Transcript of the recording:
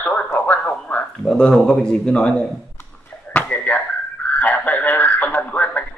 Số điện thoại của anh Hùng hả? Vâng, tôi Hùng có việc gì cứ nói đi. Dạ dạ. Tình hình của em là như